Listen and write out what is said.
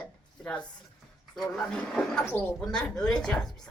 Biraz zorlanayım. Abo, bunları ne öreceğiz biz?